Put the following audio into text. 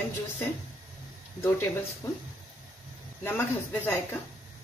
Juice है 2 tablespoon, नमक हस्बे जायका।